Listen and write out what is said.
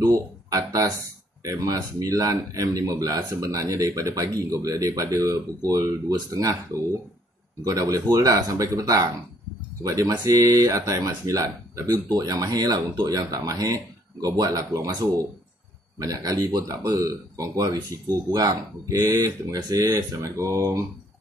Duduk atas MA9 M15 sebenarnya daripada pagi kau boleh, daripada pukul 2.30 tu kau dah boleh hold dah sampai ke petang. Sebab dia masih atas MA9. Tapi untuk yang mahir lah, untuk yang tak mahir, kau buatlah keluar masuk. Banyak kali pun tak apa. Kurang-kurang risiko kurang. Okey, terima kasih. Assalamualaikum.